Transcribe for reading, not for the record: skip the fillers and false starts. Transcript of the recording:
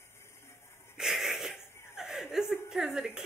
This turns into